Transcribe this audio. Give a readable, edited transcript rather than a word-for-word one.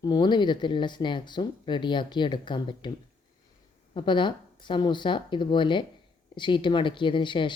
3 വിധത്തിലുള്ള സ്നാക്സും റെഡിയാക്കി എടുക്കാൻ പറ്റും. അപ്പോൾ അതാ സമൂസ ഇതുപോലെ ഷീറ്റ് മടക്കിയതിന് ശേഷം.